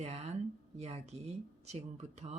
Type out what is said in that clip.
대한 이야기 지금부터.